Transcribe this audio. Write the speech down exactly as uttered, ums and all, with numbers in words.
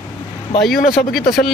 भाई उन्हें सबकी तसल्ली।